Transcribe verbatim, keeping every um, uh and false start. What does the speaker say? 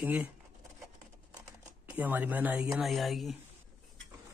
देखेंगे कि हमारी मैन आएगी या नहीं आएगी।